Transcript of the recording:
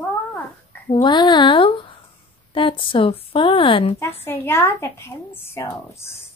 Wow, that's so fun. That's a lot of pencils.